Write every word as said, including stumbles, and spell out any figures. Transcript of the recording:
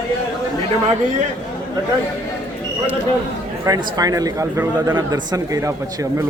Madam आ गई है। लखन, ओ Lakhan. Friends, finally Kalbhairav દાદાના દર્શન કર્યા પછી અમે.